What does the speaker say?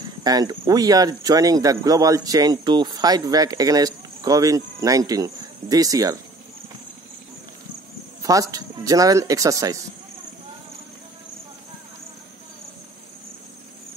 And we are joining the global chain to fight back against COVID-19 this year. First, general exercise.